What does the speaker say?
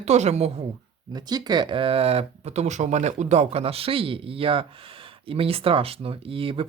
Тоже можу. Не тільки тому, що в мене удавка на шиї, і мені страшно, і ви.